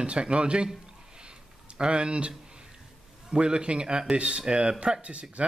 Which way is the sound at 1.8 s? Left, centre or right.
Right.